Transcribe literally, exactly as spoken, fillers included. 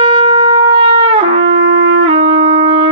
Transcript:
(no speech)